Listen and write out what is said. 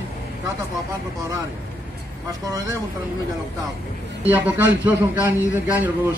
Κάτω από απάνθρωπα ωράρια. Μας κοροϊδεύουν όταν μιλούν για lockdown. Η αποκάλυψη όσων κάνει ή δεν κάνει η εργοδοσία.